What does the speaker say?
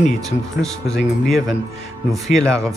Zum Schluss vu sengem Liewen no Virlage.